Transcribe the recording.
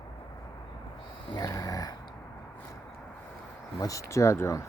야, 멋있죠, 아주.